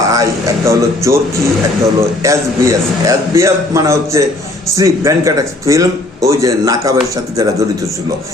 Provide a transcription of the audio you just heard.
I, একটা হলো চরকি, একটা হলো এসবিএস। এসভিএফ মানে হচ্ছে শ্রী ভেঙ্কটেশ ফিল্ম, ওই যে নাকাবের সাথে যারা জড়িত ছিল।